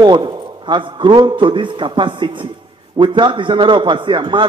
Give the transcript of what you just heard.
World has grown to this capacity without the general overseer.